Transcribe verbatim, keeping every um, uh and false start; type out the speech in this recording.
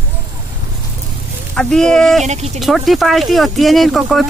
अभी ये छोटी पार्टी होती है ना, इनको कोई।